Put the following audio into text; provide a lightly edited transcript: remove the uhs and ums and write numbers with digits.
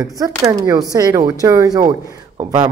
Rất là nhiều xe đồ chơi rồi. Và.